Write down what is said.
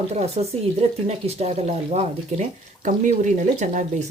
ಒಂಥರ ಹಸಸಿ ಇದ್ದರೆ ತಿನ್ನೋಕ್ಕೆ ಇಷ್ಟ ಆಗಲ್ಲ ಅಲ್ವಾ, ಅದಕ್ಕೇ ಕಮ್ಮಿ ಉರಿನಲ್ಲೇ ಚೆನ್ನಾಗಿ ಬೇಯಿಸಿ.